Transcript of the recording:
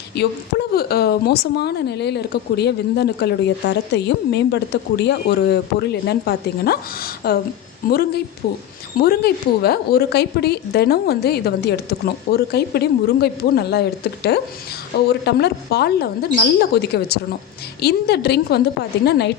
எவ்வளவு மோசமான நிலையில் இருக்கக்கூடிய விந்தணுக்களுடைய தரத்தையும் மேம்படுத்தக்கூடிய ஒரு பொருள் என்னன்னு பார்த்தீங்கன்னா முருங்கைப்பூ. முருங்கைப்பூவை ஒரு கைப்பிடி தினம் வந்து இதை வந்து எடுத்துக்கணும். ஒரு கைப்பிடி முருங்கைப்பூ நல்லா எடுத்துக்கிட்டு ஒரு டம்ளர் பாலில் வந்து நல்லா கொதிக்க வச்சிடணும். இந்த ட்ரிங்க் வந்து பார்த்திங்கன்னா நைட்.